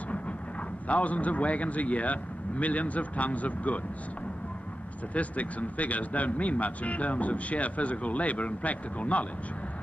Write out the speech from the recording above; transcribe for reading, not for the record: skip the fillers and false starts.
Thousands of wagons a year, millions of tons of goods. Statistics and figures don't mean much in terms of sheer physical labor and practical knowledge.